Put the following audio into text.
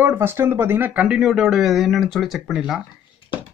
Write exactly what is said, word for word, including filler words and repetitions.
First வந்து பார்த்தீங்கன்னா continue diode என்னென்னு சொல்லி செக் பண்ணிடலாம்.